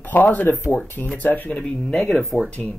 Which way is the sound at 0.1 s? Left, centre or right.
Left.